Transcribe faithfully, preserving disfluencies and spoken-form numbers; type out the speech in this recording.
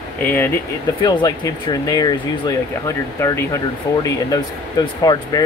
And it, it, the feels like temperature in there is usually like a hundred thirty, a hundred forty, and those, those cards barely.